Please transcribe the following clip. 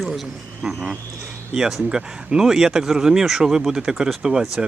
Угу. Ясненько. Ну, я так зрозумів, що ви будете користуватися.